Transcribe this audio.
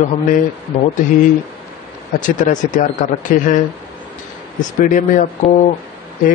जो हमने बहुत ही अच्छी तरह से तैयार कर रखे हैं। इस PDF में आपको